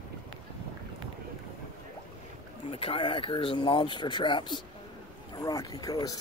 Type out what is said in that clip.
And the kayakers and lobster traps, the rocky coast.